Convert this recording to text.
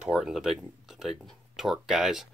Port and the big torque guys.